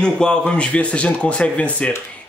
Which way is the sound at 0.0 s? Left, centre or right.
Centre.